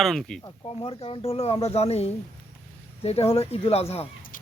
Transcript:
কারণ কি? আর কম হওয়ার কারণটা হলো আমরা জানি যে এটা হলো ঈদুল আজহা।